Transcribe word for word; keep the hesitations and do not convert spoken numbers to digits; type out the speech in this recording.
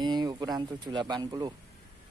Ini ukuran tujuh delapan puluh.